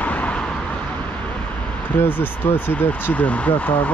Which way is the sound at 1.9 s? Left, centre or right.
Left.